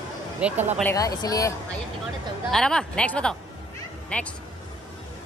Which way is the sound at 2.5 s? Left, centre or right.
Centre.